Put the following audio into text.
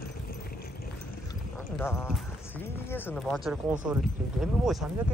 なんだ、3DS のバーチャルコンソールってゲームボーイ300。